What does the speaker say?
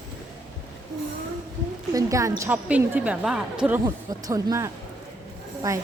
เป็นการช้อปปิ้งที่แบบว่าทรหดอดทนมาก ไป